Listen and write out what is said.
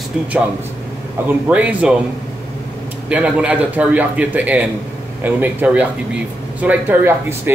Stew chunks. I'm gonna braise them, then I'm gonna add the teriyaki at the end, and we make teriyaki beef. So like teriyaki steak.